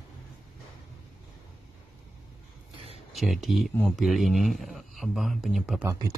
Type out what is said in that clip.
Jadi mobil ini apa penyebab aki.